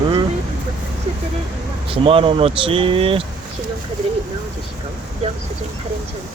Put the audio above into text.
9만원어치. 신용카드를 넣어주시고 영수증 발행 전.